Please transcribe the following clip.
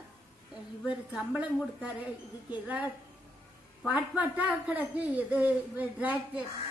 இவர் சம்பளம் கொடுத்தாரு. இதுக்கு ஏதாவது பாட்பாட்டாக கிடக்கு. இது டிராக்டர்.